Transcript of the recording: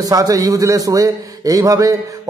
Such a useless way, এইভাবে।